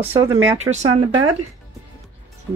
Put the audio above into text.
Also, the mattress on the bed.